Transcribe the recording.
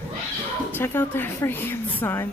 Check out that freaking sign.